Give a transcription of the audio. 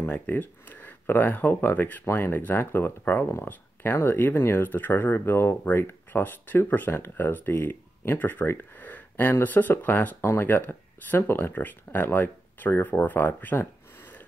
Make these, but I hope I've explained exactly what the problem was. Canada even used the Treasury bill rate plus 2% as the interest rate, and the SISIP class only got simple interest at like 3 or 4 or 5%.